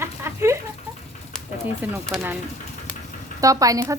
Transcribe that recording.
แต่ที่สนุกกว่านั้น ต่อไปเนี่ยเขา